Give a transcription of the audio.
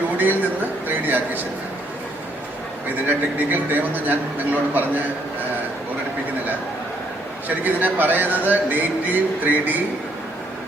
2Dയിൽ നിന്ന് 3D ആക്കിയ cinema. അപ്പോൾ ഇതിന്റെ ടെക്നിക്കൽ ടേമൊന്നും ഞാൻ നിങ്ങളോട് പറഞ്ഞ് ബോറടിപ്പിക്കുന്നില്ല. ശരിക്കും ഇതിനെ പറയുന്നത് നേറ്റീവ് 3D.